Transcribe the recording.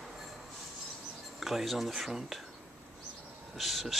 Glaze on the front. This is